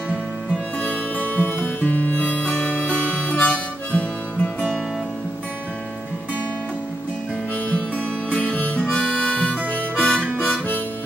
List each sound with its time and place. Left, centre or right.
0.8 s music: left
8.3 s harmonica: centre